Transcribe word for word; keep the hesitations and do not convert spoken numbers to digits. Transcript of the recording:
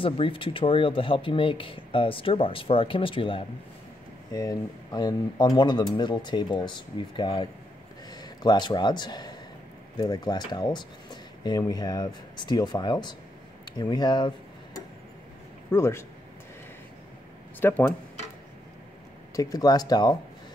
Is a brief tutorial to help you make uh, stir bars for our chemistry lab. And on, on one of the middle tables, we've got glass rods. They're like glass dowels. And we have steel files. And we have rulers. Step one, take the glass dowel.